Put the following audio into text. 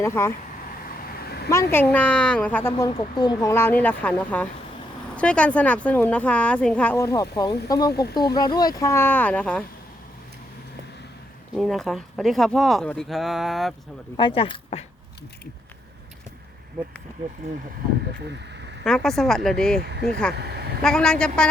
นะคะ บ้านแก่งนางนะคะตำบลกกตูมของเรานี่แหละค่ะนะคะ ช่วยกันสนับสนุนนะคะ สินค้าโอท็อปของตำบลกกตูมเราด้วยค่ะนะคะ นี่นะคะสวัสดีค่ะพ่อ สวัสดีครับ สวัสดี ไปจ้ะไป บดยกมือหัดหันไปคุณ น้ำก็สวัสดีเลยดีนี่ค่ะ เรากำลังจะไป